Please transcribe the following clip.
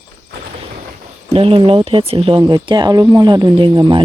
Dab laug Laub thiab txiv hluas nkawd caij ob lub muag log dua nti nkawd mam